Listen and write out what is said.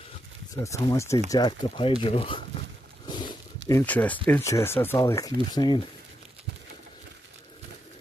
So that's how much they jacked up hydro. Interest, interest, that's all they keep saying.